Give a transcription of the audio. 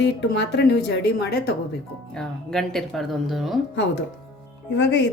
ಹಿಟ್ಟು ಮಾತ್ರ ನೀವು ಜರಡಿ ಮಾಡೇ ತಗೋಬೇಕು. ಗಂಟಿರಬಾರ್ದು ಒಂದು. ಹೌದು. ಇವಾಗ.